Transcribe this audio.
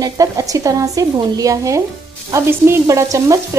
Minute तक अच्छी तरह से भून लिया है। अब इसमें 1 बड़ा चम्मच।